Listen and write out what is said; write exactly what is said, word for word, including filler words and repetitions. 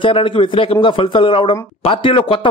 ప్రచారానికి వ్యతిరేకంగా ఫలితాలు రావడం పార్టీలో కొత్త